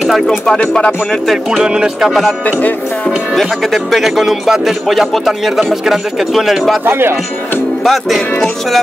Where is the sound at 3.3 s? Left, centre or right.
Centre.